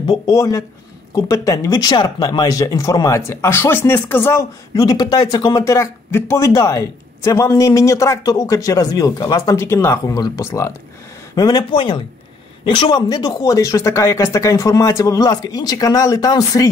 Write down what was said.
Бо огляд компетентний, вичерпна майже інформація. А щось не сказав, люди питаються в коментарях, відповідають. Це вам не міні-трактор Укр чи розвілка, вас там тільки нахуй можуть послати. Ви мене поняли? Якщо вам не доходить щось така, якась така інформація, будь ласка, інші канали там срі.